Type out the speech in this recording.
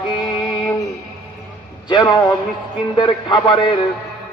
যেন মিসকিনদের খাবারের।